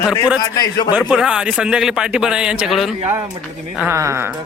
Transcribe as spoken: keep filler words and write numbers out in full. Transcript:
भरपूरच भरपूर. हा, आणि संध्याकाळी पार्टी पण आहे यांच्याकडून. या म्हटलं तुम्ही. हा.